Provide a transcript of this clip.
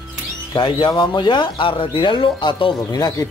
Que ahí ya vamos ya a retirarlo a todos. Mira, aquí.